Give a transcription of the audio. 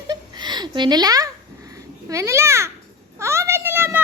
వెన్నెలా, వెన్నెలా, ఓ వెన్నెలమ్మ.